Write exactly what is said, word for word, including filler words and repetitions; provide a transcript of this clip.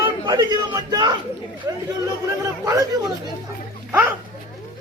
படிக்கிற மச்சான் ரெண்டு சொல்ல குலங்களை பழகி உனக்கு. ஆ?